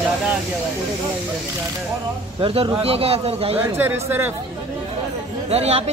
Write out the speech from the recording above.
Sir sir रुकिएगा sir, जाइए sir इस तरफ। सर यहाँ पे।